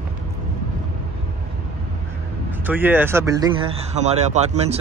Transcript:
तो ये ऐसा बिल्डिंग है हमारे अपार्टमेंट से।